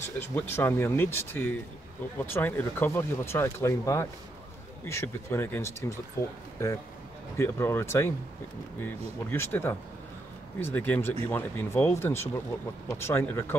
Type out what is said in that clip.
It's what Tranmere needs to. We're trying to recover here, we're trying to climb back. We should be playing against teams like Peterborough all the time. We're used to that. These are the games that we want to be involved in, so we're trying to recover.